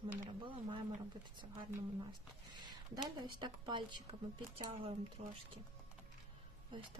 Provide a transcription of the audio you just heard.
Ми не робили, маємо робити це в гарному настрої. Далі ось так пальчиками підтягуємо трошки. Ось.